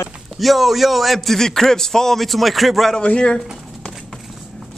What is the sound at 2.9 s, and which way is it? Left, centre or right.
Speech, centre.